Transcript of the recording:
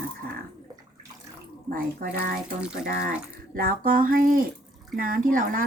นะคะ ใบก็ได้ต้นก็ได้ แล้วก็ให้น้ำที่เราราด